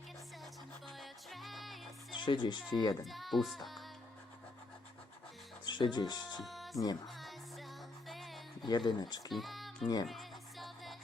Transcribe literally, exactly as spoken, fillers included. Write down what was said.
trzydzieści jeden. Pustak. trzydzieści. Nie ma. Jedyneczki nie ma.